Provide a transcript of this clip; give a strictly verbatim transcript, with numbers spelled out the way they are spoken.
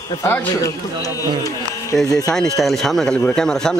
এই যে চাইনিজটা খালি সামনে খালি ঘুরে ক্যামেরা সামনে।